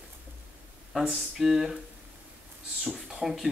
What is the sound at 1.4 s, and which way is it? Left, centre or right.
Speech, centre.